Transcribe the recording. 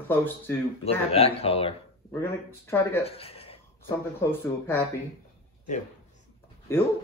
Close to Pappy. Look at that color. We're going to try to get something close to a Pappy. Ew. Ew?